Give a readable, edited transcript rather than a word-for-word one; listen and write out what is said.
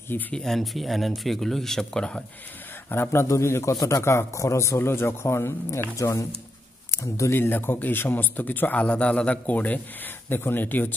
ই ফি, N ফি, NN ফি এগুলো হিসাব করা হয়। আর আপনার দলিলে কত টাকা খরচ হলো, যখন একজন দলিল লেখক এই সমস্ত কিছু আলাদা আলাদা করে, দেখুন এটি হচ্ছে।